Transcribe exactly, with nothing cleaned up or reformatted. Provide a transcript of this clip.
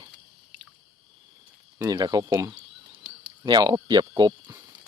นี่แหละครับผม แนวเอาเปรียบกบ